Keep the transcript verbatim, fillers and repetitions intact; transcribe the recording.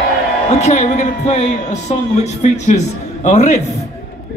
Okay, we're going to play a song which features a riff.